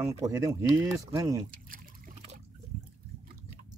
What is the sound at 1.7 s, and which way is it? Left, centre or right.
Trickle, right.